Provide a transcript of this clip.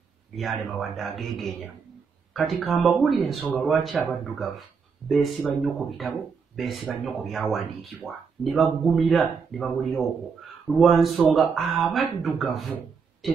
Byalema wadde ageegeenya. Kati kambabuulire ensonga lwaki abaddugavu beesiba nnyo ku bitabo, beesiba nnyo ku byawandiikibwa, ne baggumira ne babulira okwo. Lwa nsonga abaddugavu.